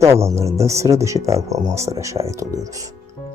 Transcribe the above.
Alanlarında sıra dışı performanslara şahit oluyoruz.